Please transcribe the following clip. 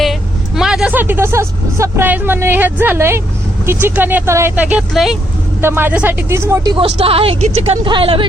माझ्यासाठी तर सरप्राईज म्हणजे हेच झालंय की चिकन येता येता घेतलंय, तर माझ्यासाठी तीच मोठी गोष्ट आहे की चिकन खायला भेट.